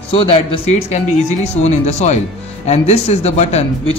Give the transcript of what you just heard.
so that the seeds can be easily sown in the soil. And this is the button which